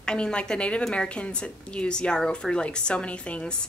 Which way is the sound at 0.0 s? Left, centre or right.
Centre.